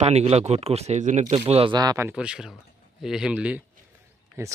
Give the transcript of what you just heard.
পানিগুলা ঘোট করছে, এই জন্য তো বোঝা যা পানি পরিষ্কার হবে। এই যে হেমলি।